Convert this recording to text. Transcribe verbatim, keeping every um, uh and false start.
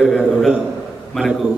గారు కూడా మనకు.